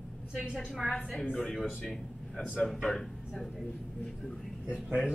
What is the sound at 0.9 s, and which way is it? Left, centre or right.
Speech, centre.